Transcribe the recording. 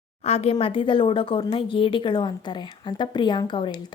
ಹಾಗೆ ಮಧ್ಯದಲ್ಲಿ ಓಡೋಕೋರ್ನ ಏಡಿಗಳು ಅಂತಾರೆ ಅಂತ ಪ್ರಿಯಾಂಕ್ ಅವ್ರು ಹೇಳ್ತಾರೆ.